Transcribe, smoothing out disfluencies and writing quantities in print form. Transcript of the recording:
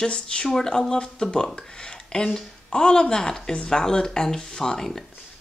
Just short, I loved the book. And all of that is valid and fine.